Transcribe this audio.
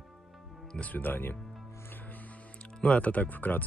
До свидания. Ну, это так вкратце.